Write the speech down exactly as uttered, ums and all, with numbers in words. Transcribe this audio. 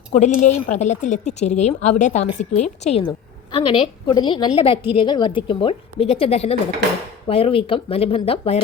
കുടലിലെയും പ്രതലത്തിൽ എത്തിച്ചേരുകയും അവിടെ താമസിക്കുകയും ചെയ്യുന്നു. അങ്ങനെ കുടലിൽ നല്ല ബാക്ടീരിയകൾ വർദ്ധിക്കുമ്പോൾ മികച്ച ദഹനം നടക്കുന്നു. വയറുവീക്കം, മലബന്ധം, വയറ്.